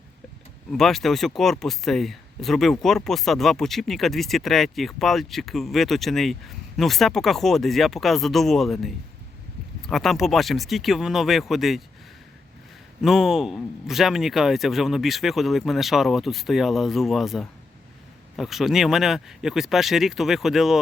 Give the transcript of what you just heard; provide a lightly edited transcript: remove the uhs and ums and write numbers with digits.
Бачите, ось корпус цей. Зробив корпуса, два подшипника 203, пальчик виточений. Ну, все поки ходить, я поки задоволений. А там побачимо, скільки воно виходить. Ну, вже мені кажеться, вже воно більш виходило, як в мене шарова тут стояла з УВАЗа. Так що, ні, у мене якось перший рік то виходило.